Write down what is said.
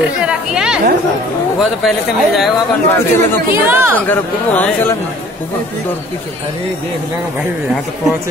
वो तो पहले से मिल जाएगा अपन। चलेंगे दर्शन करो, वहाँ चलेंगे उधर पीछे। अरे देख लेंगे भाई, यहाँ तो पहुँचे।